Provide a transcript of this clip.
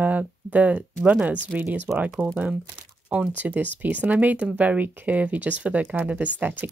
The runners, really is what I call them, onto this piece. And I made them very curvy just for the kind of aesthetic.